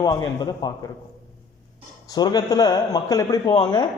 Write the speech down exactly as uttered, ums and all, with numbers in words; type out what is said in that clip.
என்பதை பார்க்க இருக்கோம். சொர்க்கத்துல மக்கள் எப்படி போவாங்க?